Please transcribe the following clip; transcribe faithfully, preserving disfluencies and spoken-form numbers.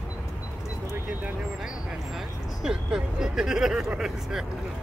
Geez, nobody came down here when I got baptized. Everybody's here.